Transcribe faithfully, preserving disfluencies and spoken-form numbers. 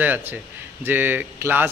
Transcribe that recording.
যাচ্ছে যে ক্লাস।